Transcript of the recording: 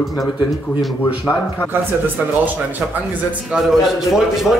Damit der Nico hier in Ruhe schneiden kann. Du kannst ja das dann rausschneiden. Ich habe angesetzt gerade euch. Ich wollte